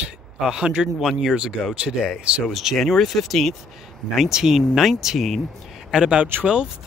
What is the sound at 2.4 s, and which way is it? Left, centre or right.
Speech, centre.